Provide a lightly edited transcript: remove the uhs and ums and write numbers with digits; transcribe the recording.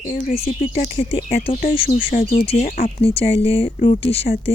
এই রেসিপিটা খেতে এতটাই সুস্বাদু যে আপনি চাইলে রুটির সাথে।